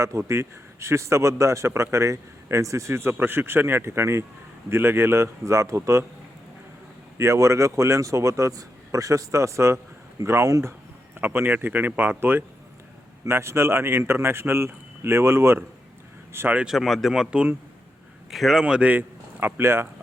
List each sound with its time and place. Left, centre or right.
0.0 s a man's voice: right
7.2 s a man's voice: right
16.6 s a man's voice: centre
18.6 s speech: centre